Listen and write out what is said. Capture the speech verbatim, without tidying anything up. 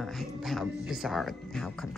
How bizarre, how come.